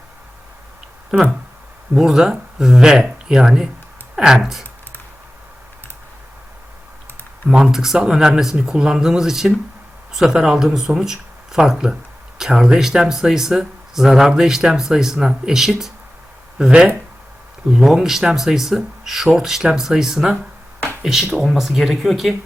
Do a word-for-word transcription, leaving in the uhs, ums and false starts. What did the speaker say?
Değil mi? Burada ve, yani and. Mantıksal önermesini kullandığımız için bu sefer aldığımız sonuç farklı. Karda işlem sayısı zararda işlem sayısına eşit ve long işlem sayısı short işlem sayısına eşit olması gerekiyor ki.